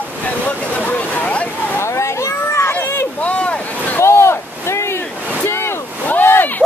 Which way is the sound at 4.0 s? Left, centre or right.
Left.